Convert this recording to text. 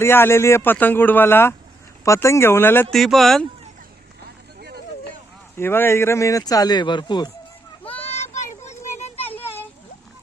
आलेली आहे पतंग उडवाला, पतंग घेऊन आल्या ती पण. हे बघा, इकडे मेहनत चालू आहे भरपूर. भरपूर मेहनत चालू आहे.